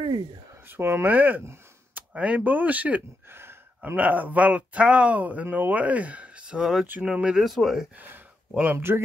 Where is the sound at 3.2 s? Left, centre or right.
Right.